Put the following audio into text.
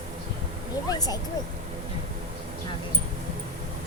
มีไฟใส่ถ้วย เอาเลย